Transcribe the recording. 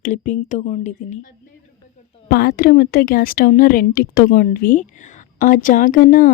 Clipping ತೊಗೊಂಡಿದ್ದೀನಿ. ಪಾತ್ರೆ ಮತ್ತು ಗ್ಯಾಸ್ ಸ್ಟವ್ನ ರೆಂಟಿಗೆ ತೊಗೊಂಡ್ವಿ. ಆ ಜಾಗನ.